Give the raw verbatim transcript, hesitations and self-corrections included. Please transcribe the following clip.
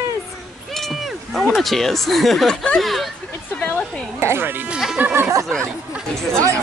I want to cheers. It's developing. It's ready. It's ready.